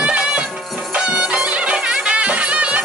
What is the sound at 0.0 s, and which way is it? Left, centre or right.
Music, right.